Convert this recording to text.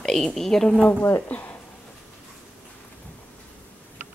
Baby, I don't know what.